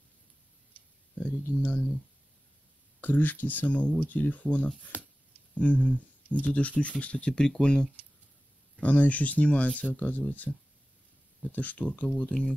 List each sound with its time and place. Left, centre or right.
1.1 s speech: left
3.0 s speech: left; by 7.9 s centre
8.7 s speech: left
10.5 s speech: centre
11.5 s speech: left